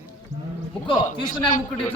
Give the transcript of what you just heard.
ముక్కు తీసుకునే ముక్కు.